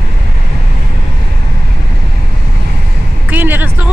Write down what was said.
كاين les restaurants.